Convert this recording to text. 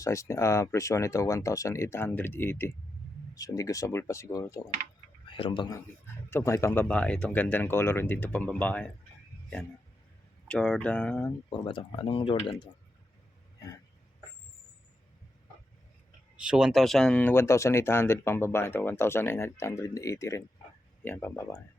Size, presyo nito 1,880. So negotiable pa siguro to. Mayroon bang ito, may pambabae ito. Ang ganda ng color rin dito pambabae. Yan. Jordan 4 ba to? Anong Jordan to? Yan. So 1,000 1,800 pambabae ito. 1,880 rin. Yan pambabae.